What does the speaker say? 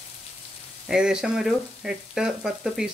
ഏകദേശം ഒരു 8-10 പീസ്.